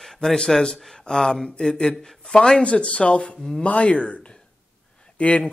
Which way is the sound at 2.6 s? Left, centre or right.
Left.